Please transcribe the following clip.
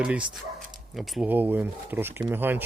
Ліст. Обслуговуємо трошки меганчик.